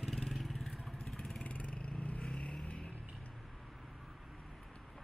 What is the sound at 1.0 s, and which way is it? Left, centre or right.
Vehicle, centre.